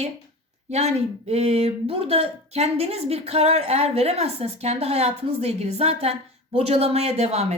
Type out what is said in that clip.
Yani burada kendiniz bir karar eğer veremezseniz kendi hayatınızla ilgili zaten bocalamaya devam.